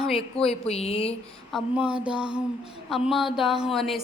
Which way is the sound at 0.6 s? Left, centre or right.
Left.